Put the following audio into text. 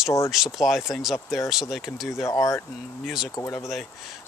Storage supply things up there so they can do their art and music or whatever they